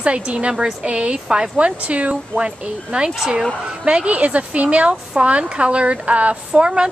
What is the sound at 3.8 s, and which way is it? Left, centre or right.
A woman's voice, right.